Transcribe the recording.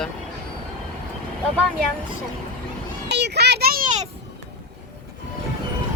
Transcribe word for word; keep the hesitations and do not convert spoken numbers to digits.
Babam yanlış yaptı. Yukarıdayız.